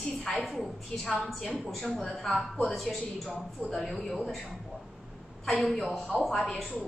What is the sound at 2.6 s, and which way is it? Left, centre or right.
A woman's voice, centre.